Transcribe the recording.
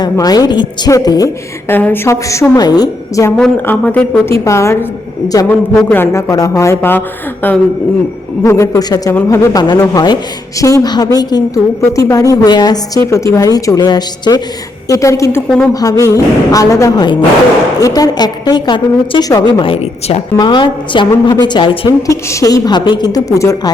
মায়ের ইচ্ছেতে সবসময়ই যেমন আমাদের প্রতিবার যেমন ভোগ রান্না করা হয় বা ভোগের প্রসাদ যেমনভাবে বানানো হয়, সেইভাবেই কিন্তু প্রতিবারই হয়ে আসছে, প্রতিবারই চলে আসছে। এটার কিন্তু কোনোভাবেই আলাদা হয়নি। তো এটার একটাই কারণ হচ্ছে সবই মায়ের ইচ্ছা। মা যেমনভাবে চাইছেন ঠিক সেইভাবেই কিন্তু পুজোর।